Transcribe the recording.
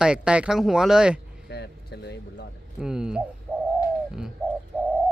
แตกทั้งหัวเลย แค่เฉลยบุญรอด อืม